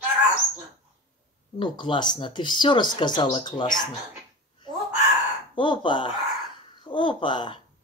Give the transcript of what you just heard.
Ну, классно, ты все рассказала классно. Опа, опа.